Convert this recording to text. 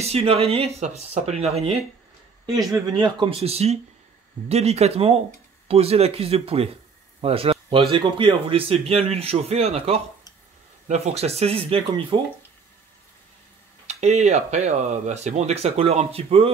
Ici une araignée, ça s'appelle une araignée. Et je vais venir comme ceci, délicatement poser la cuisse de poulet. Voilà, vous avez compris, hein, vous laissez bien l'huile chauffer, hein, d'accord? Là, il faut que ça saisisse bien comme il faut. Et après, c'est bon, dès que ça colore un petit peu,